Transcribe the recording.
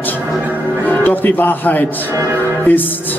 Doch die Wahrheit ist